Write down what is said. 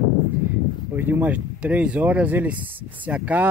Depois de umas 3 horas ele se acalma.